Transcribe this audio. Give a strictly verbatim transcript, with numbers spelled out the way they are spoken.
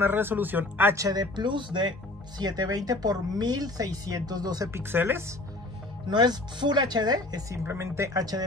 Una resolución H D Plus de setecientos veinte por mil seiscientos doce píxeles. No es Full H D, es simplemente H D.